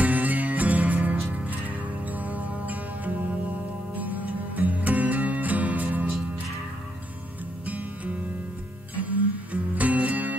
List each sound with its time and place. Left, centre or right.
0.0 s music: right
0.9 s music: right
1.3 s music: right
4.6 s music: right
7.6 s music: right